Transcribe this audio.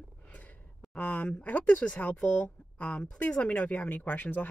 I hope this was helpful. Please let me know if you have any questions. I'll